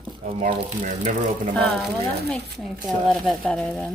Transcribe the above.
A Marvel Premiere. I've never opened a Marvel Premiere. Well, that makes me feel a little bit better then.